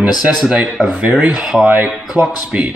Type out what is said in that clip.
Necessitate a very high clock speed.